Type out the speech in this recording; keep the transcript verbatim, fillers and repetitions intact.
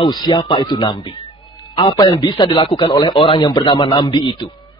Tahu siapa itu Nambi. Apa yang bisa dilakukan oleh orang yang bernama Nambi itu?